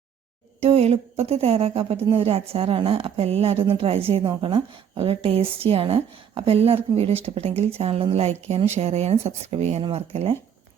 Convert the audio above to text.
ഏറ്റവും എളുപ്പത്തിൽ തയ്യാറാക്കാൻ പറ്റുന്ന ഒരു അച്ചാറാണ്. അപ്പോൾ എല്ലാവരും ഒന്ന് ട്രൈ ചെയ്ത് നോക്കണം, വളരെ ടേസ്റ്റിയാണ്. അപ്പോൾ എല്ലാവർക്കും വീഡിയോ ഇഷ്ടപ്പെട്ടെങ്കിൽ ചാനലൊന്ന് ലൈക്ക് ചെയ്യാനും ഷെയർ ചെയ്യാനും സബ്സ്ക്രൈബ് ചെയ്യാനും മറക്കല്ലേ.